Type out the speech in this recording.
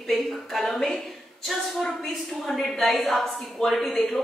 Pink colour में, just for ₹200 guys. आप इसकी क्वालिटी देख लो।